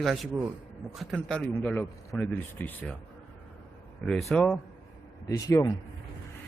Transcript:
가시고 뭐 카트는 따로 용달로 보내드릴 수도 있어요. 그래서 내시경.